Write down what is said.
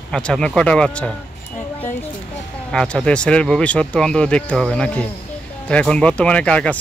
আচ্ছা, আপনার কটা বাচ্চা? একটাই ছেলে। আচ্ছা, তো ছেলের ভবিষ্যৎ তো অন্তত দেখতে হবে নাকি? তো এখন বর্তমানে কার কাছে?